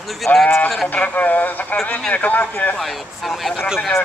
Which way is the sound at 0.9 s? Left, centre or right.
Left.